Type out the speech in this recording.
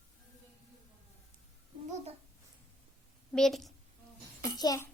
Bu da. 1, 2.